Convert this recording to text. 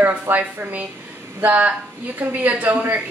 Clarify for me that you can be a donor.